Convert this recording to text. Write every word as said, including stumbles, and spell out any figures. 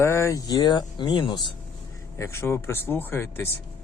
Є мінус. Якщо ви прислухаєтесь,